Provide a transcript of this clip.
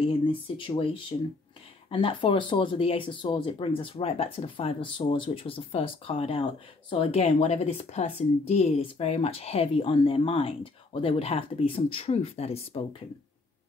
In this situation. And that Four of Swords with the Ace of Swords, it brings us right back to the Five of Swords, which was the first card out. So again, whatever this person did is very much heavy on their mind, or there would have to be some truth that is spoken.